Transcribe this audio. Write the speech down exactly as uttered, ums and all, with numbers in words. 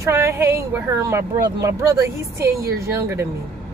Try and hang with her and my brother. My brother, he's ten years younger than me.